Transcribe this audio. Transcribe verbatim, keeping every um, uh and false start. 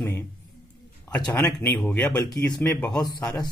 में अचानक नहीं हो गया, बल्कि इसमें बहुत सारा।